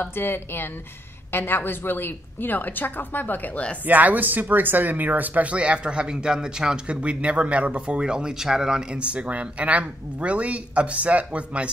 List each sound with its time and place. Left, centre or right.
0.1 s a woman's voice: left
3.8 s speech: right